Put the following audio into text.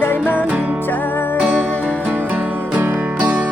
ได้มั่นใจ